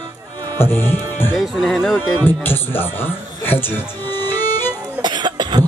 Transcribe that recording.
अरे केही सुनेनौ, केही मित्र सुदामा। हजुर।